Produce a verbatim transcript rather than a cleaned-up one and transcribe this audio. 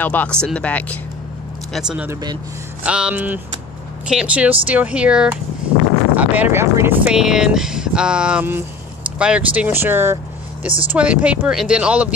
Box in the back. That's another bin. Um, camp chair's still here. A battery operated fan, um, fire extinguisher. This is toilet paper, and then all of